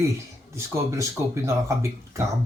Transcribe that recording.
Discovery scope yung nakakabit.